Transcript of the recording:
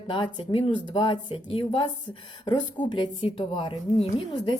15, мінус 20, і у вас розкуплять ці товари. Ні, мінус 10.